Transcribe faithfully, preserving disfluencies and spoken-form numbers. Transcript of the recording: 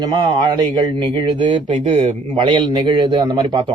கொஞ்சமா ஆடைகள் நெகிழுது, இப்ப இது வளையல் நெகிழுது, அந்த மாதிரி பார்த்தோம்.